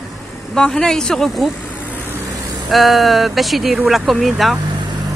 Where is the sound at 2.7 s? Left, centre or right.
Centre.